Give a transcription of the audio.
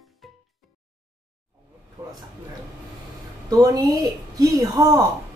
โทรศัพท์นะ ตัวนี้ยี่ห้อ